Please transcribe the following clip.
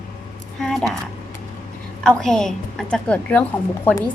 5 ดาบ โอเค มันจะเกิดเรื่องของบุคคลที่